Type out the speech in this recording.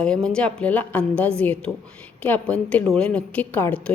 म्हणजे आपल्याला अंदाज येतो की आपण ते डोळे नक्की काढतोय.